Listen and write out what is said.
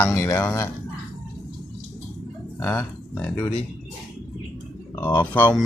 งอีกแล้วฮะ ฮะไหนดูดิ อ๋อเฝ้า